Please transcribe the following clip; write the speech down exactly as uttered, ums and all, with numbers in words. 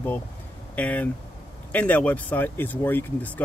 And in that website is where you can discover.